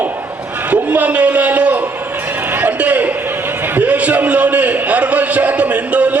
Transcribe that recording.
కుంభమేళాలో అంటే దేశంలోని 60% హిందువులు.